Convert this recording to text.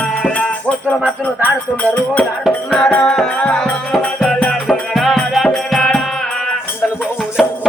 పొత్తులు మత్తులు దాడుతున్నారు దాడుతున్నారా. కొండలు గోవులు.